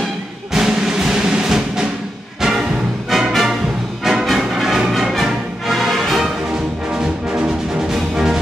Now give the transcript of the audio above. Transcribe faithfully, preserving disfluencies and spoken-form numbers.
(no speech)